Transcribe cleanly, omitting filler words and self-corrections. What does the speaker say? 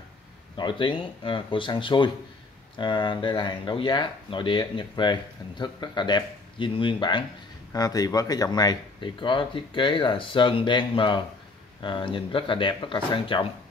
Nổi tiếng của Sansui. Đây là hàng đấu giá nội địa Nhật về, hình thức rất là đẹp, zin nguyên bản. Thì với cái dòng này thì có thiết kế là sơn đen mờ, nhìn rất là đẹp, rất là sang trọng.